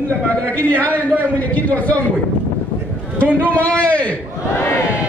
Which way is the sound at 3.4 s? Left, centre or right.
Left.